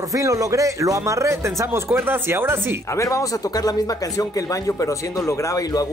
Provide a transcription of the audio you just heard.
Por fin lo logré, lo amarré, tensamos cuerdas y ahora sí. A ver, vamos a tocar la misma canción que el banjo, pero haciendo lo grave y lo agudo.